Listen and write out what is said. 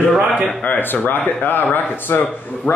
The rocket. All right, so rocket. Rocket. So